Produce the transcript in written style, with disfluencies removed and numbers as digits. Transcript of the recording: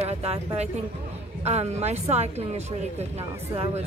At that, but I think my cycling is really good now, so that would.